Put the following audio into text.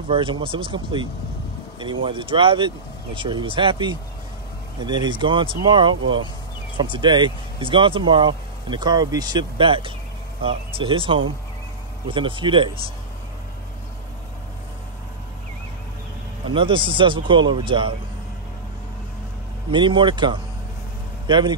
Conversion once it was complete, and he wanted to drive it, make sure he was happy. And then he's gone tomorrow. Well, from today, he's gone tomorrow, and the car will be shipped back to his home within a few days. Another successful coilover job. Many more to come. If you have any